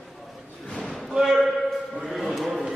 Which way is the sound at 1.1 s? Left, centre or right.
Centre.